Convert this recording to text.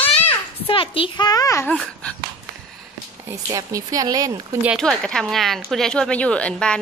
สวัสดีค่ะ ไอ้แซบมีเพื่อนเล่น คุณยายทวดก็ทำงาน คุณยายทวดมาอยู่บ้าน